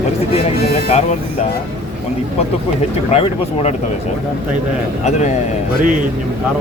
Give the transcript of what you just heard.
ಪರಿಸ್ಥಿತಿ ಏನಾಗಿದೆ ಅಂದರೆ, ಕಾರವಾರದಿಂದ ಒಂದು 20ಕ್ಕೂ ಹೆಚ್ಚು ಪ್ರೈವೇಟ್ ಬಸ್ ಓಡಾಡ್ತವೆ ಸರ್. ಓಡಾಡ್ತಾ ಇದೆ. ಆದರೆ ಬರೀ ನಿಮ್ಮ.